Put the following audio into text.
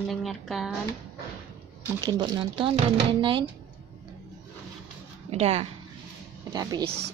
Mendengarkan, mungkin buat nonton dan lain-lain. Udah habis.